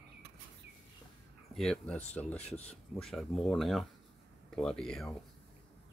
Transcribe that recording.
Yep, that's delicious. Wish I had more now. Bloody hell.